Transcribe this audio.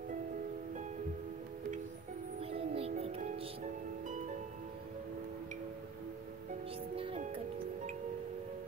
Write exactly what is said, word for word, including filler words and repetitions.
Why didn't I think of it? She, she's not a good girl.